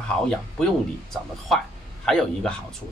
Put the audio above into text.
好养，不用理怎么坏。还有一个好处。